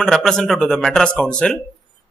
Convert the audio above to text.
Represented to the Madras Council.